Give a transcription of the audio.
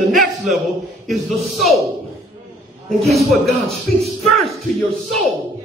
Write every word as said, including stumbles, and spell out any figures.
The next level is the soul. And guess what? God speaks first to your soul.